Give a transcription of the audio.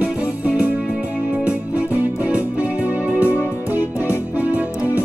(no speech)